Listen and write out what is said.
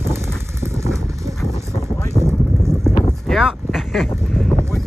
Yeah.